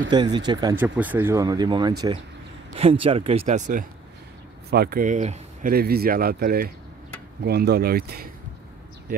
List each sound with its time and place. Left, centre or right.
0.1 s speech: centre
0.7 s speech: centre; by 8.3 s right